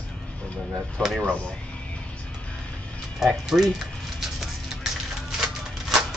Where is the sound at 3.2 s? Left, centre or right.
Centre.